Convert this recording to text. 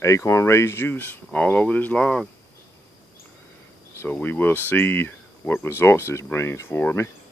Acorn Raised juice all over this log. So we will see what results this brings for me.